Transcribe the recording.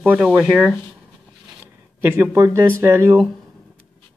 Put over here, if you put this value.